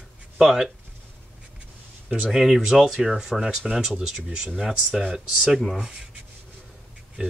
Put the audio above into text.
But there's a handy result here for an exponential distribution. That's that sigma